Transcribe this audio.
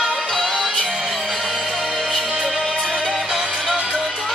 一つで僕のこと。